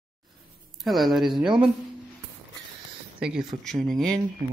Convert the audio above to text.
Hello ladies and gentlemen, thank you for tuning in and